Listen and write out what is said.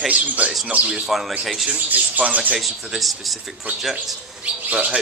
But it's not going to be the final location. It's the final location for this specific project, but